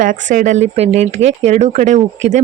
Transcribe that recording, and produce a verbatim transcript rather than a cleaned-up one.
Back side ಅಲ್ಲಿ pendant ಗೆ ಎರಡೂ ಕಡೆ ಹುಕ್ಕಿದೆ.